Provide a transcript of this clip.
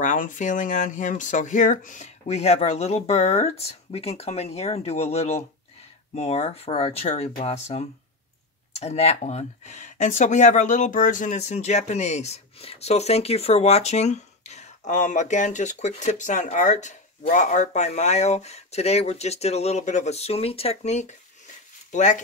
Brown feeling on him. So here we have our little birds. We can come in here and do a little more for our cherry blossom and that one. And so we have our little birds, and it's in Japanese. So thank you for watching. Again, just quick tips on art, Raw Art by Mayo. Today we just did a little bit of a Sumi technique. Black.